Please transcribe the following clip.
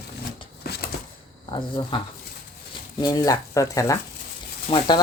अजून हां, मेन लागतं त्याला मटर.